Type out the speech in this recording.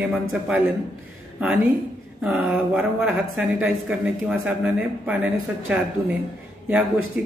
नियमांचं पालन आणि वारंवार हात सॅनिटाईज करणे किंवा साबणाने पाण्याने स्वच्छ हात धुणे या गोष्टी.